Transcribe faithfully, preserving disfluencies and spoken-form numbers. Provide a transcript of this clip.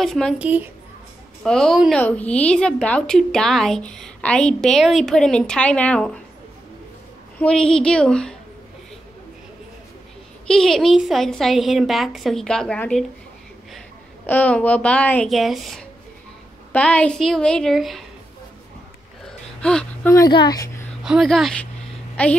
Monkey. Oh no, he's about to die. I barely put him in timeout. What did he do? He hit me, so I decided to hit him back, so he got grounded. Oh, well, bye, I guess. Bye, see you later. Oh, oh my gosh. Oh my gosh. I hear